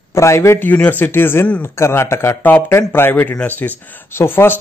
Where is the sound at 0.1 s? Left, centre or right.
Left.